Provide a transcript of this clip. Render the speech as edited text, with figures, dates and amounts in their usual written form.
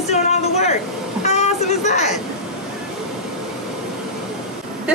Doing all the work. How awesome is that?